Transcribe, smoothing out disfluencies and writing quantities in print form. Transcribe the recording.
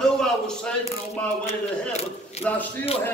Know I was saved and on my way to heaven, but I still had